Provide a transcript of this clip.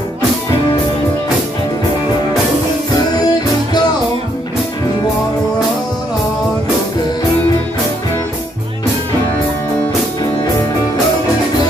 When the thing is gone, you wanna run on your day. When you